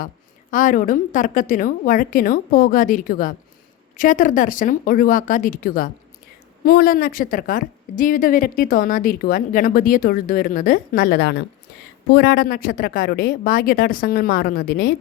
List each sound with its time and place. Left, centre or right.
0.5 s a woman's voice: left